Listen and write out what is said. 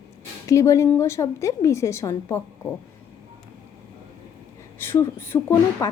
ক্লীবলিঙ্গ শব্দের বিশেষণ পক্ক। শুকনো।